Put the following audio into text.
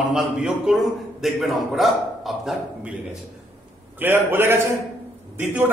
Normal বিয়োগ করুন, দেখবেন অঙ্কটা আপনার মিলে গেছে। ক্লিয়ার? বোঝা গেছে? দ্বিতীয়।